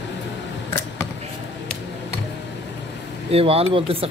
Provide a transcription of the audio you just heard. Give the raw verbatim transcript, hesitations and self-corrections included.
ये वाल बोलते।